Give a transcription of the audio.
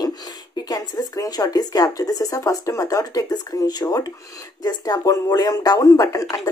You can see the screenshot is captured. This is the first method to take the screenshot. Just tap on volume down button and the